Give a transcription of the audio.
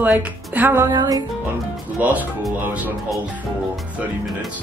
Like, how long, Ali? On the last call, I was on hold for 30 minutes.